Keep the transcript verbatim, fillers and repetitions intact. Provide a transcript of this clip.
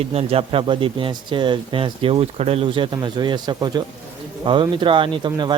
Original Jafarabadi ભેંસ છે, ભેંસ જેવું જ ખડેલું છે, તમે જોઈ શકો છો. હવે મિત્રો, આની તમને વાત.